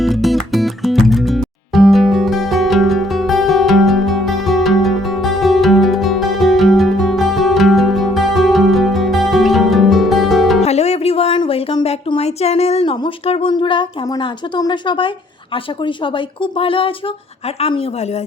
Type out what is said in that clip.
Hello everyone, welcome back to my channel. নমস্কার বন্ধুরা, কেমন আছো তোমরা সবাই? আশা করি সবাই খুব ভালো আছো আর আমিও ভালো আছি।